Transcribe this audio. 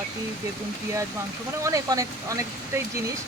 বেগুন, পেঁয়াজ, মাংস, মানে অনেক অনেক অনেকটাই জিনিস।